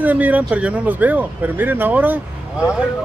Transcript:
Me miran, pero yo no los veo. Pero miren ahora. Ay, no.